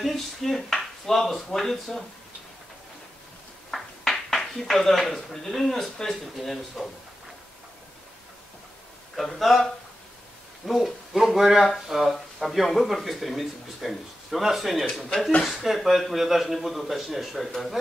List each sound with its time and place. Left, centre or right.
0.0 s speech: centre
3.7 s a sound: centre
5.5 s speech: centre
9.1 s speech: centre
10.7 s speech: centre